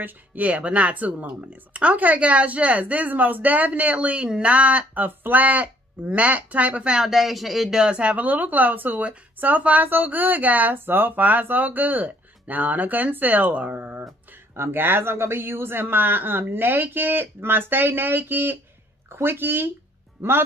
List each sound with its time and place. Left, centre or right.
0.0 s speech: right; by 7.8 s centre
7.8 s speech: centre; by 20.4 s right